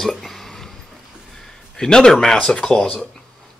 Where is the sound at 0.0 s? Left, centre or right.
Centre.